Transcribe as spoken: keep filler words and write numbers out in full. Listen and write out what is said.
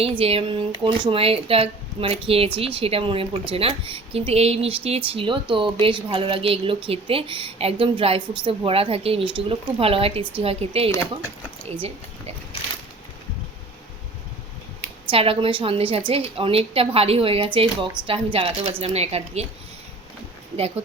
যে কোন সময়টা মানে খেয়েছি সেটা মনে পড়ছে না, কিন্তু এই মিষ্টি ছিল তো বেশ ভালো লাগে এগুলো খেতে। একদম ড্রাই ফ্রুটসে ভরা থাকে এই মিষ্টিগুলো, খুব ভালো হয়, টেস্টি হয় খেতে। এই দেখো, এই যে দেখো চার রকমের সন্দেশ আছে। অনেকটা ভারী হয়ে গেছে এই বক্সটা, আমি জাগাতে পারছিলাম না এক হাত দিয়ে। দেখো।